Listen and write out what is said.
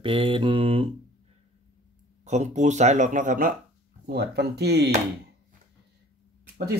เป็นของปู่สายล็อกเนาะครับเนาะ งวดวันที่